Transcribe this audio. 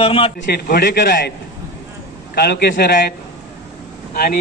शेठ घोडेकर आहेत, काळोखे सर आहेत आणि.